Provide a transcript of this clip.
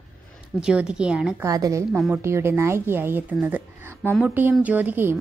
ജ്യോതികയാണ് കാതലിൽ മമ്മൂട്ടിയുടെ നായികയായി എത്തുന്നത്. മമ്മൂട്ടിയും ജ്യോതികയും